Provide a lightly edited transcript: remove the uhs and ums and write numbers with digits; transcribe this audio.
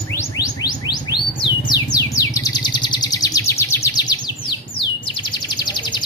(no speech)